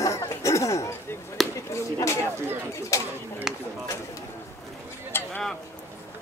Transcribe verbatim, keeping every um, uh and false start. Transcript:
Down.